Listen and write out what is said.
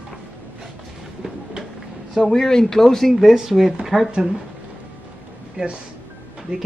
So we're enclosing this with curtain because they